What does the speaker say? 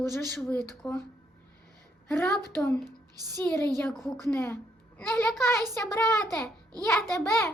Дуже швидко. Раптом сірий як гукне. Не лякайся, брате, я тебе.